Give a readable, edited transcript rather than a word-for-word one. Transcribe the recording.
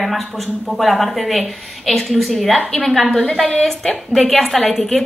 Además, pues un poco la parte de exclusividad. Y me encantó el detalle este de que hasta la etiqueta.